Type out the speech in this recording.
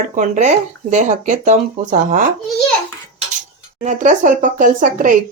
ಮಾಡಿಕೊಂಡ್ರೆ ದೇಹಕ್ಕೆ ತಂಪು ಸಹ. ನನ್ನ ಹತ್ರ ಸ್ವಲ್ಪ ಕಲ್ಸಕ್ಕರೆ ಇತ್ತು.